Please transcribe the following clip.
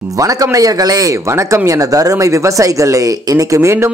வணக்கம் நேயர்களே, வணக்கம் என தருமை விவசாயிகளே. இன்னைக்கு மீண்டும்